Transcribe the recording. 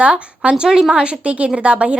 ಹಂಚೋಳಿ ಮಹಾಶಕ್ತಿ ಕೇಂದ್ರದ ಬಹಿರಂಗ.